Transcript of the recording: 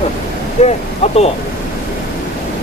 で、あと。